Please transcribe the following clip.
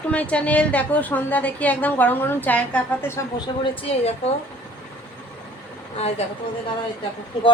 To my channel. দেখো সন্ধ্যা দেখি একদম গরম গরম চায়ের কাপ হাতে সব বসে পড়েছি। এই দেখো, আর দেখো তোমাদের দাদা, এই দেখো।